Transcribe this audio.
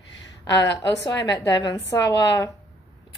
Also, I met Devon Sawa.